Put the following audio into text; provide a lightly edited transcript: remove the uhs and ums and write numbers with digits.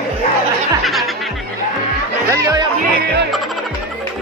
Dali, oya, beli.